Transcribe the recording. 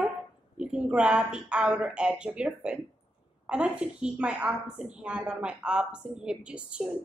You can grab the outer edge of your foot. I like to keep my opposite hand on my opposite hip just to